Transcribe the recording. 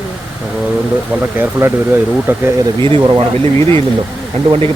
അപ്പോൾ അതുകൊണ്ട് വളരെ കെയർഫുള്ളായിട്ട് വരിക. ഈ റൂട്ടൊക്കെ വീതി കുറവാണ്, വലിയ വീതിയില്ലല്ലോ. രണ്ട് വണ്ടിക്ക്.